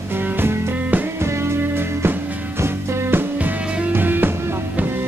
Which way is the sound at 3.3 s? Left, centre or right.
Right.